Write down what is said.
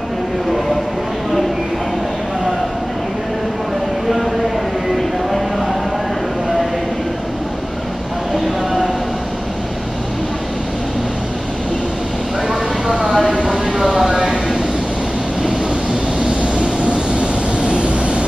はい、ご注意ください。ご注意ください。